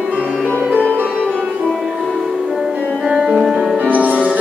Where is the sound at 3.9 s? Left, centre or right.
Right.